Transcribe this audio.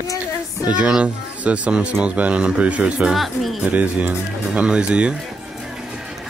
Adriana says someone smells bad and I'm pretty sure it's her. Not me. It is you. Emily, is it you?